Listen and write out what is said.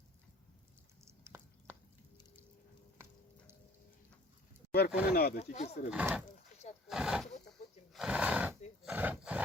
Зверху не треба, тільки всередину. Спочатку а потім.